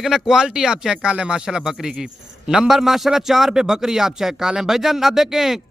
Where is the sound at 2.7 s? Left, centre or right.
Centre.